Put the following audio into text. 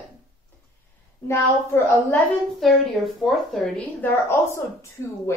Now for 11:30 or 4:30, there are also two ways.